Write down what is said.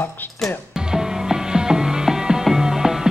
Step.